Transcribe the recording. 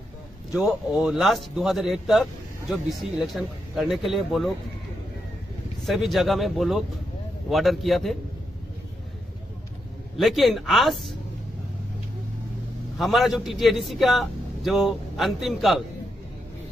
जो लास्ट 2008 तक जो बीसी इलेक्शन करने के लिए वो लोग सभी जगह में वो लोग ऑर्डर किया थे, लेकिन आज हमारा जो टीटीएडीसी का जो अंतिम काल।